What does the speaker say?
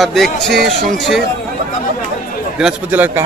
দেখছি শুনছি দিনাজপুর জেলার।